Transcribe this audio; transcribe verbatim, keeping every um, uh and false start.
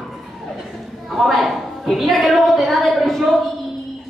Vamos a ver, que mira que luego te da depresión y, y,